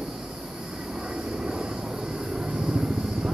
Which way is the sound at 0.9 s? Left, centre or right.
Right.